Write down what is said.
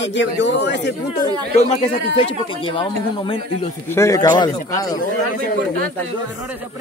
Yo a ese punto estoy más que satisfecho porque llevábamos uno menos y lo supimos. Sí, cabal.